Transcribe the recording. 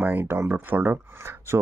My download folder. So